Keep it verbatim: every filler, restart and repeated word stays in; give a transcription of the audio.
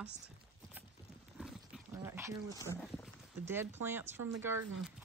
We're out here with the, the dead plants from the garden.